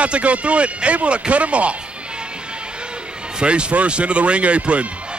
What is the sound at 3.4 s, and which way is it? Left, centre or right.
Speech, right.